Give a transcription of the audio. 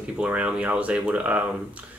People around me. I was able to